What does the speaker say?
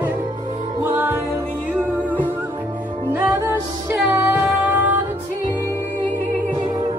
While you never shed a tear.